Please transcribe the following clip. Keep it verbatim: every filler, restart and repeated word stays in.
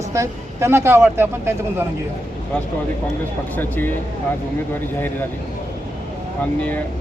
आहेत, त्यांना काय वाटतं, आपण त्यांच्याकडून जाणून घेऊया. राष्ट्रवादी काँग्रेस पक्षाची आज उमेदवारी जाहीर झाली. माननीय.